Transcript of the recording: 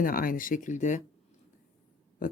Yine aynı şekilde.